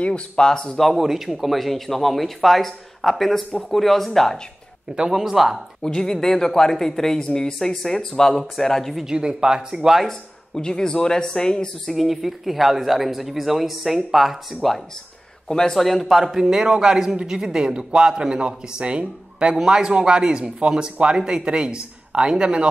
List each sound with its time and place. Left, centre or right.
0.0 s speech: left
0.5 s speech: centre
0.7 s speech: centre
5.1 s a man's voice: centre
5.8 s speech: centre
9.1 s a man's voice: centre
10.0 s speech: centre
11.9 s speech: centre
15.4 s speech: centre
16.3 s a man's voice: centre